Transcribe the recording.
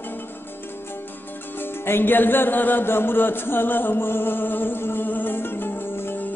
Engel ver arada Murat halamı.